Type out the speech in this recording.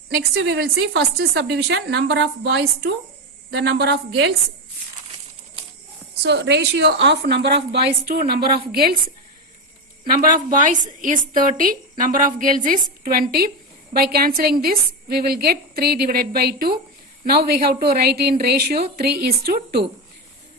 Next we will see first subdivision, number of boys to the number of girls. So ratio of number of boys to number of girls. Number of boys is 30, number of girls is 20. By cancelling this, we will get 3 divided by 2. Now we have to write in ratio 3 is to 2.